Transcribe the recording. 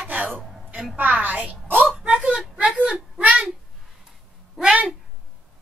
Out and buy. Oh, raccoon, raccoon, run! Run!